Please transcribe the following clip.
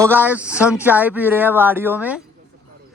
तो गाइस हम चाय पी रहे हैं वाड़ियों में।